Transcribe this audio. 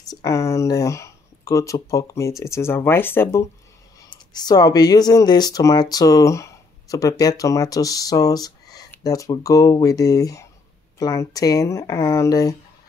And go to pork meat. It is advisable. So I'll be using this tomato to prepare tomato sauce that will go with the plantain, and